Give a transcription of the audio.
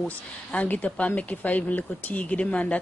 house and get up and mek if a even likkle tea gi di man. Dat.